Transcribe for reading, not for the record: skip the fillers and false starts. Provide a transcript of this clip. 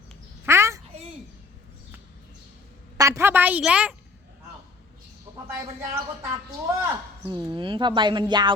ฮะ ตัดผ้าใบอีกแล้ว อ้าวก็ผ้าใบมันยาวก็ตัดตัว ผ้าใบมันยาว